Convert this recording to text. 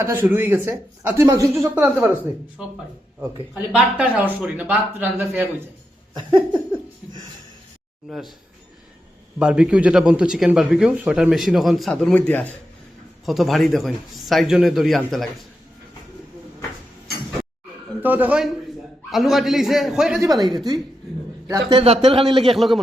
কাটা শুরু হয়ে গেছে। আর তুই মাংস টাংস সব তো রাঁধতে পারস নি? সব পারি। ওকে। খালি ভাতটা সাহস করি না, ভাত রান্ধলে ফেক হয়ে যায়। আপনার বারবিকিউ যেটা বনতো, চিকেন বারবিকিউ, ওটার মেশিন এখন ছাদর মধ্যে আছে। কত ভারী দেখইন, চাইরজনে ধরিয়া আনতে লাগে। তো দেখইন, আলু কাটি লইছে, কয় কেজি বানাইলে তুই? রাতের খানি লাগি একলগে।